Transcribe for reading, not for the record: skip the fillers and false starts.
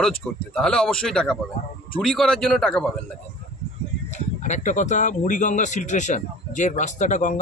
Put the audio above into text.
খরচ করতে, তাহলে অবশ্যই টাকা পাবেন। চুরি করার জন্য টাকা পাবেন না কিন্তু। আর একটা কথা, মুড়িগঙ্গা সিল্ট্রেশন, যে রাস্তাটা গঙ্গা।